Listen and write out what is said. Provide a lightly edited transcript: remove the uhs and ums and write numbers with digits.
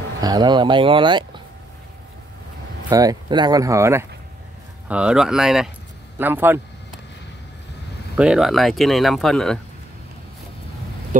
Khả năng là bay ngon đấy. Đây, nó đang còn hở này. Hở đoạn này này, 5 phân. Cái đoạn này trên này 5 phân nữa này.